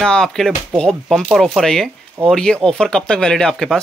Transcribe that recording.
आपके लिए बहुत बम्पर ऑफर है ये, और ये ऑफर कब तक वैलिड है आपके पास?